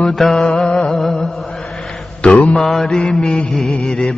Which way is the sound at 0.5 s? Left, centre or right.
Centre.